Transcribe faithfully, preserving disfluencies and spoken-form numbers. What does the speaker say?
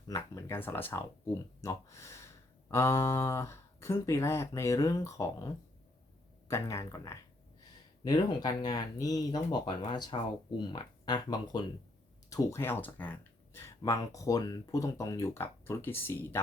หนักเหมือนกันสำหรับชาวกุมภ์เนาะ เอ่อครึ่งปีแรกในเรื่องของ การงานก่อนนะ ในเรื่องของการงานนี่ต้องบอกก่อนว่าชาวกุมภ์อ่ะอ่ะบางคน ถูกให้ออกจากงาน บางคนพูดตรงๆอยู่กับธุรกิจสีด